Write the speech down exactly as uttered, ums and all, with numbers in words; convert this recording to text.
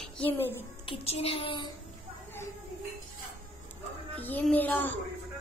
ये मेरी किचन है। ये मेरा।